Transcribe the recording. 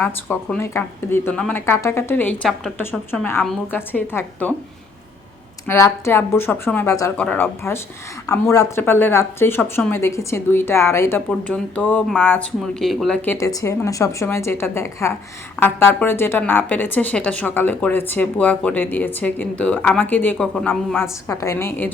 মাছ কখনোই কাটতে দিত না, মানে কাটাকাটির এই চ্যাপ্টারটা সবসময় আম্মুর কাছেই থাকতো। রাত্রে আব্বুর সবসময় বাজার করার অভ্যাস। আম্মু রাত্রে পারলে রাত্রেই সবসময় দেখেছি 2টা 2:30 পর্যন্ত মাছ মুরগি এগুলো কেটেছে, মানে সবসময় যেটা দেখা। আর তারপরে যেটা না পেরেছে সেটা সকালে করেছে, বুয়া করে দিয়েছে, কিন্তু আমাকে দিয়ে কখনো আম্মু মাছ কাটায়নি।